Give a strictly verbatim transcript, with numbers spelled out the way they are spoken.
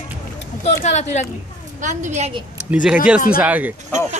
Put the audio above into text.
তোর খালা তুই রাখবি, বান্ধবী আগে। নিজে খাইতে পারছিস আগে।